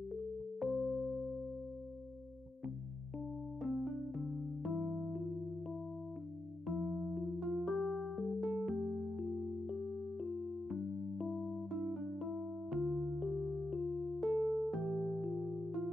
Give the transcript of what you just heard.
(no speech)